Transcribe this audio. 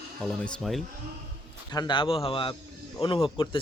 মাওলানা ইসমাইল। ঠান্ডা আবহাওয়া অনুভব করতে।